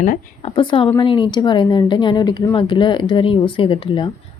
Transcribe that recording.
അപ്പോൾ സോബർമാൻ എണീറ്റ് പറയുന്നുണ്ട്, ഞാൻ ഒരിക്കലും അഖിൽ ഇതുവരെ യൂസ് ചെയ്തിട്ടില്ല.